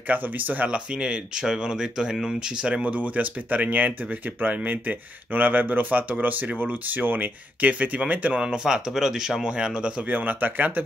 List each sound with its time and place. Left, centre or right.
0.1 s speech: right
0.9 s speech: centre
2.6 s speech: right
8.4 s speech: centre
9.4 s speech: right
10.0 s speech: right